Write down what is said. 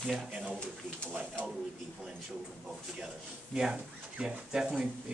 and older people, like elderly people and children both together. Yeah, definitely.